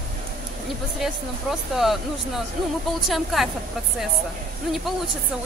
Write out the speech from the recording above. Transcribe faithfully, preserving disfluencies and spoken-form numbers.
Непосредственно просто нужно, ну, мы получаем кайф от процесса. Ну, не получится.